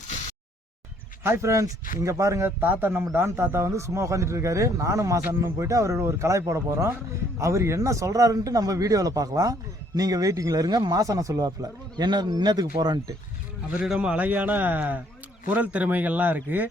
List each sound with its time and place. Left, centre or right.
1.2 s a man's voice: right
2.6 s a man's voice: right
13.8 s speech: centre